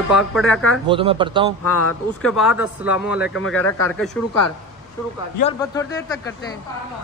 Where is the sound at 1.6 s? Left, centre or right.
Left.